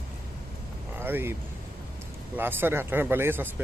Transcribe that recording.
అది లాస్ట్ సారి అట్లనే భలే సస్పెన్స్.